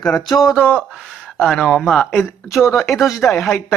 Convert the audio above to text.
からちょうど、まあ、ちょうど江戸時代入った。